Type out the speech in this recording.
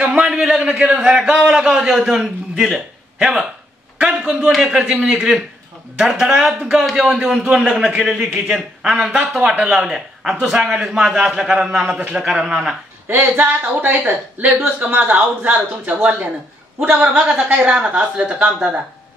मांडवी लग्न केलं, साऱ्या गावाला गाव जेवण देऊन दिलं. हे बघ, कणकण 2 एकर जमीन इकडे धडधडात गाव जेवण देऊन 2 लग्न केले लेकीचे, आनंदात वाटायला लावल्या. आणि तू सांगायलीस माझं असलं करा नाना, तसलं करा नाना. ए जा आता, उठा इथं, लय डोसकं माझं आऊट झालं तुमच्या बोलल्यानं. उठा बरं, बघा काही रानात असलं तर काम दादा.